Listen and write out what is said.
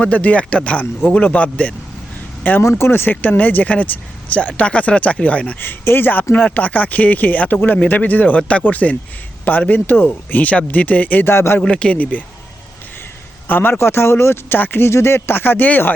মধ্যে দুই একটা ধান, ওগুলো বাদ দেন। এমন কোনো সেক্টর নেই যেখানে টাকা ছাড়া চাকরি হয় না। এই যে আপনারা টাকা খেয়ে খেয়ে এতগুলো মেধাবীদের হত্যা করছেন, পারবেন তো হিসাব দিতে? এই দায়ভারগুলো কে নিবে? আমার কথা হলো, চাকরি যদি টাকা দিয়েই হয়।